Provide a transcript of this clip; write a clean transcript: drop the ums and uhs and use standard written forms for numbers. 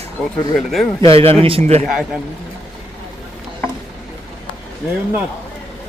Otur böyle değil mi? Yaylanın içinde. Yaylanın. Ne onlar?